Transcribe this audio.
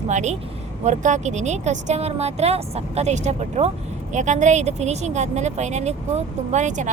ಮಾಡಿ ವರ್ಕ್ ಹಾಕಿದ್ದೀನಿ. ಕಸ್ಟಮರ್ ಮಾತ್ರ ಸಖತ್ ಇಷ್ಟಪಟ್ಟರು. ಯಾಕಂದರೆ ಇದು ಫಿನಿಶಿಂಗ್ ಆದಮೇಲೆ ಫೈನಲಿಕ್ಕೂ ತುಂಬಾ ಚೆನ್ನಾಗಿ.